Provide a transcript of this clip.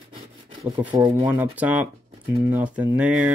Looking for a 1 up top. Nothing there.